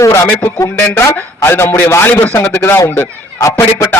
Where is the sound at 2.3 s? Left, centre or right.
Left.